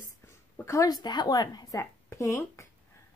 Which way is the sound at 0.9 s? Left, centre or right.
Left.